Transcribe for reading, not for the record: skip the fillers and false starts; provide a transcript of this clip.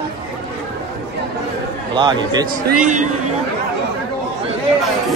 Vlogging, bitch.